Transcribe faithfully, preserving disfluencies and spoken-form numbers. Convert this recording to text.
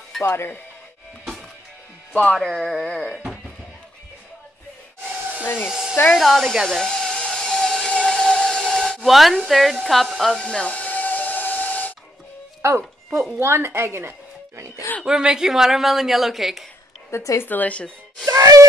Butter. Butter. Then you stir it all together. One third cup of milk. Oh, put one egg in it. Or anything. We're making watermelon yellow cake. That tastes delicious.